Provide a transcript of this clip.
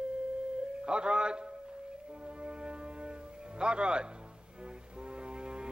Cartwright! Cartwright!